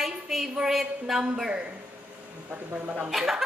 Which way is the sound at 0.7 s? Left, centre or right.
Centre.